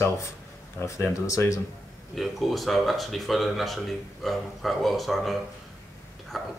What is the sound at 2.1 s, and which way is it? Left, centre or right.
Speech, centre.